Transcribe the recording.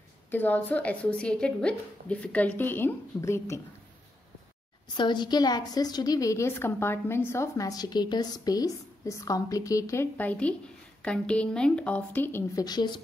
It is also associated with difficulty in breathing. Surgical access to the various compartments of masticator space is complicated by the containment of the infectious